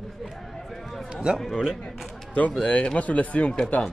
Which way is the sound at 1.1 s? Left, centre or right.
Centre.